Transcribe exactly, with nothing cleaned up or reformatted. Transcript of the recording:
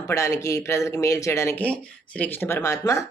చంపడానికి, ప్రజలకి మేలు చేయడానికి శ్రీకృష్ణ పరమాత్మ.